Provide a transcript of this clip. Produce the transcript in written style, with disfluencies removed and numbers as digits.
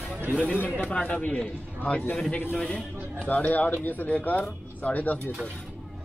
पूरे दिन मिलता है पराठा भी है? हाँ। कितने बजे से कितने बजे? 8:30 बजे से लेकर 10:30 बजे तक।